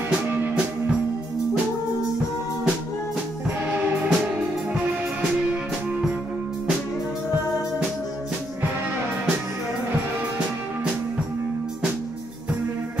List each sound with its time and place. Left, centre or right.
3.7 s music: centre